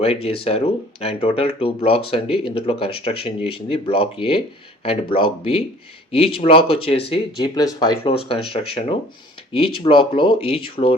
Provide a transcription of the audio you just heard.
Provide చేశారు. And total 2 blocks అండి ఇందులో కన్స్ట్రక్షన్ చేసింది, block A and block B. Each block వచ్చేసి G+5 floors construction. Each బ్లాక్లో ఈచ్ ఫ్లోర్.